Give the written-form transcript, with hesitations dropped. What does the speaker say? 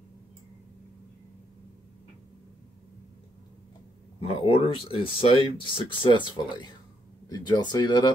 My orders is saved successfully. Did y'all see that up?